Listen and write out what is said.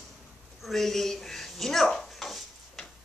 Really, you know.